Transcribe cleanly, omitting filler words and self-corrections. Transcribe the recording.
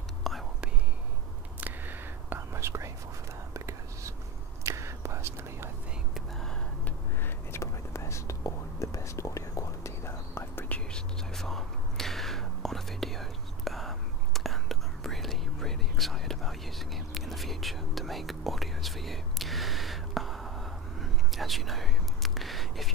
I will be uh, most grateful for that because personally I think that it's probably the best or the best audio quality that I've produced so far on a video, um, and I'm really, really excited about using it in the future to make audios for you. Um, as you know, if